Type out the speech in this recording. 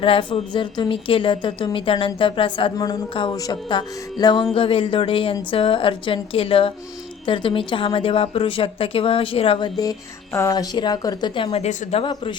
Dry fruit जर तुम्ही केलं तर तुम्ही त्यानंतर प्रसाद म्हणून खाऊ शकता. लवंग वेलदोडे यांचं अर्चन केलं तर तुम्ही चहामध्ये वापरू शकता किंवा शिरामध्ये शिरा करतो त्यामध्ये सुद्धा वापरू.